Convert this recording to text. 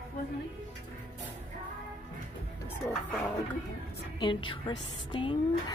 This little frog. It's interesting.